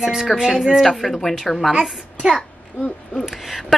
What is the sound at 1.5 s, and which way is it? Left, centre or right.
Speech, centre.